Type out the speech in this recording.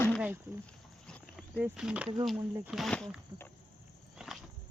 सांगायचं, रेशनिंगचं गहू म्हणलं की असं असतं.